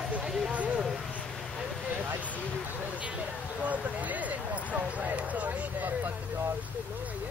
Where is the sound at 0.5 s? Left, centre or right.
Right.